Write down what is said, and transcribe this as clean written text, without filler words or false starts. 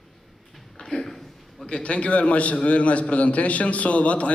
Okay, thank you very much. Very nice presentation. So what I